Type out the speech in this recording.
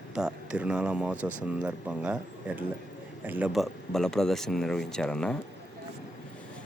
తిరునాళ్ళ మహోత్సవ సందర్భంగా ఎడ్ల బల ప్రదర్శన నిర్వహించారన్న.